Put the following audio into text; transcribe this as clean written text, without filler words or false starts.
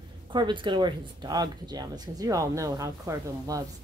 Corbin's going to wear his dog pajamas because you all know how Corbin loves